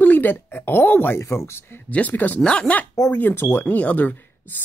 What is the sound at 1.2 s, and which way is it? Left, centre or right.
Speech, left.